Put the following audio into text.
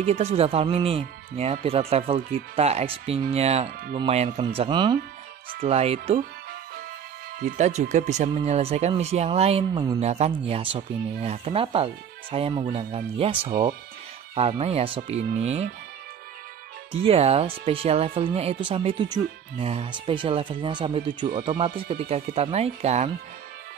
Kita sudah farming nih ya, pirate level kita XP-nya lumayan kenceng. Setelah itu kita juga bisa menyelesaikan misi yang lain menggunakan Yasopp ini. Nah, kenapa saya menggunakan Yasopp? Karena Yasopp ini dia special levelnya itu sampai 7. Nah, special levelnya sampai 7, otomatis ketika kita naikkan